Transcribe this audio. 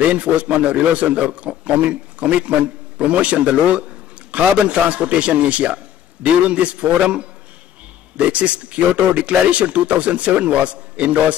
Reinforcement the relation the commitment promotion the low carbon transportation in Asia. During this forum, the Kyoto Declaration 2007 was endorsed.